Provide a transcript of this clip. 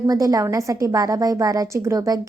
मध्ये लावण्यासाठी 12 bye 12ची grow bag.